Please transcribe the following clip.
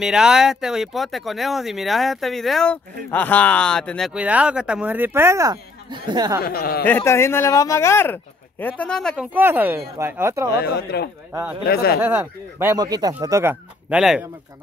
Mira este hipote conejo, si miras este video, ajá, tené cuidado que esta mujer sí pega. Esta sí no le va a amagar. Esta no anda con cosas. Vaya, otro, otro. Otro. Ah, aquí le toca César. Vaya, moquita, te toca. Dale.